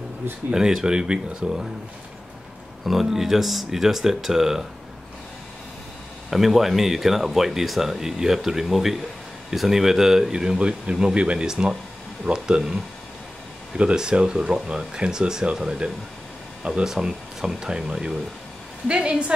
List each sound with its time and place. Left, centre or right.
0.5 s speech: centre
2.8 s speech: centre
6.3 s speech: centre
13.7 s a woman's voice: centre